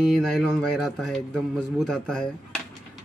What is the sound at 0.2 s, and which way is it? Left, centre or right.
A man's voice, centre.